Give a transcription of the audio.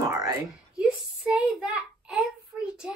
Tomorrow. You say that every day.